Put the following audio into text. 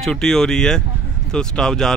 छुट्टी हो रही है तो स्टाफ जा।